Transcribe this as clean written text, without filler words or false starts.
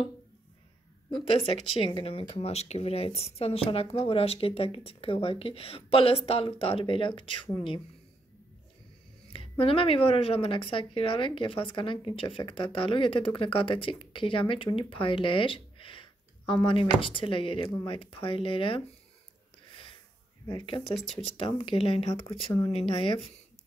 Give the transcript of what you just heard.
Նու տեսեք, չի ընկնում ինքը մաշկի վրայից։ Սա նշանակում է, որ աչքի տակից ինքը ուղղակի պլստալու տարբերակ չունի։ Մնում է մի որոշ ժամանակ սա կիրառենք և հասկանանք ինչ էֆեկտ է տալու։ Եթե դուք նկատեցիք, ինքը իր մեջ ունի փայլեր, ամանի մեջից էլ է երևում այդ փայլերը։ Իհարկե, ձեզ ցույց տամ, գելային հատկություն ունի նաև։